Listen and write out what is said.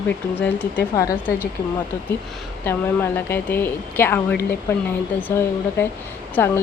भेटून जाईल, तिथे फारच त्याची किंमत होती. त्यामुळे मला काय ते इतके आवडले पण नाही. त्याचं एवढं काय चांगलं.